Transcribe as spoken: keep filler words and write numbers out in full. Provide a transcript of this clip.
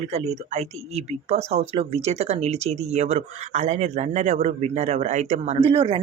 లేదు. అయితే ఈ బిగ్ బాస్ హౌస్లో విజేతగా నిలిచేది ఎవరు, అలానే రన్నర్ ఎవరు, విన్నర్ ఎవరు? అయితే మన ఇందులో.